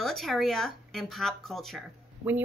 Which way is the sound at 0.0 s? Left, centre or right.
Centre.